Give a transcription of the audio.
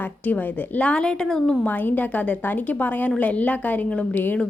ആക്റ്റീവായത്. ലാലേട്ടനൊന്നും മൈൻഡാക്കാതെ തനിക്ക് പറയാനുള്ള എല്ലാ കാര്യങ്ങളും രേണു.